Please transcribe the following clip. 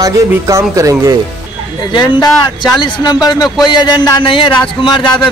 आगे भी काम करेंगे। एजेंडा 40 नंबर में कोई एजेंडा नहीं है। राजकुमार यादव।